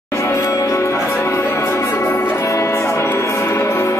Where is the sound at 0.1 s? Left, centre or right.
Left.